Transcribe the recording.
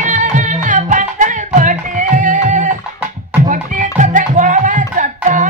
பந்தல் போட்டு கொட்டி சத்தம் கோவ சத்தம்.